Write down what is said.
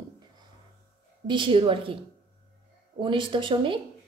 20 euro আর কি, 19.